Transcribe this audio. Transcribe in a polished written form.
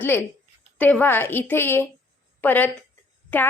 बदलेल तेव्हा इथे ये परत. त्या.